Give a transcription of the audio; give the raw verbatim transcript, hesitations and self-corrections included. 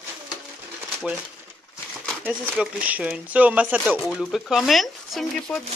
Cool. Das ist wirklich schön. So, und was hat der Olu bekommen zum Geburtstag?